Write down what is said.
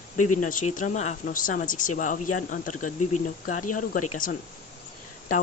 विभिन्न क्षेत्रमा आफ्नो सामाजिक सेवा अभियान अन्तर्गत विभिन्न कार्यहरू गरेका छन्।